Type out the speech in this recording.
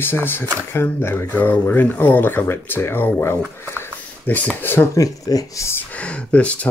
If I can. There we go. We're in. Oh, look, I ripped it. Oh, well. This is only this.